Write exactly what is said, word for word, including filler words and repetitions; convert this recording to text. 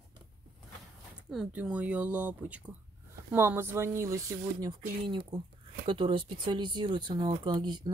Ну ты моя лапочка. Мама звонила сегодня в клинику, которая специализируется на алкоголи-